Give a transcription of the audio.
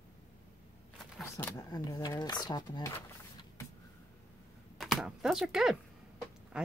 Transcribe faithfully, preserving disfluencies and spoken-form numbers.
There's something under there that's stopping it. So those are good. I